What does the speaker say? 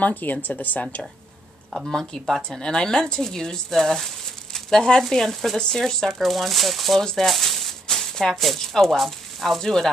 Monkey into the center, a monkey button. And I meant to use the headband for the Searsucker one to close that package. Oh well, I'll do it.